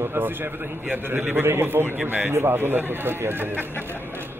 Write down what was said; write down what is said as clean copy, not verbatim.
Das ist einfach dahinter. Ja, der liebe Gott wohl gemeint. Hier war so nicht, was beim Fernsehen ist.